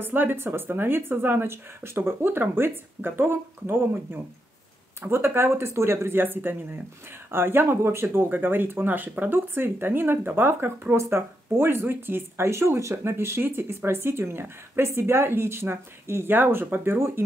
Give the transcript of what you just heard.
Расслабиться, восстановиться за ночь, чтобы утром быть готовым к новому дню. Вот такая вот история, друзья, с витаминами. Я могу вообще долго говорить о нашей продукции, витаминах, добавках. Просто пользуйтесь. А еще лучше напишите и спросите у меня про себя лично. И я уже подберу.